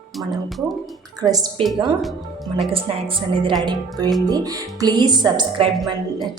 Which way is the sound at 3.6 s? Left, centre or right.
Centre.